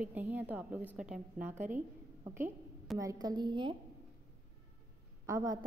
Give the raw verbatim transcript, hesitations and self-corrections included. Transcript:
नहीं है तो आप लोग इसको अटेम्प्ट ना करें। ओके, न्यूमेरिकल ही है। अब आता।